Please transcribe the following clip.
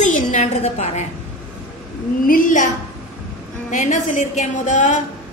என்னன்றதை பாரு. நில்லா, நான் என்ன சொல்லியிருக்கேன்? முத.